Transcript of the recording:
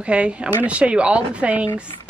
Okay, I'm going to show you all the things